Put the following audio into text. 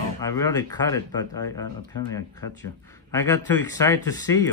I really cut it, but apparently I cut you. I got too excited to see you.